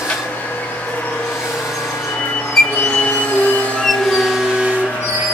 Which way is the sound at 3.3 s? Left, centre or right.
Left.